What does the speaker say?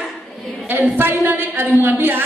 And finally alimwambia.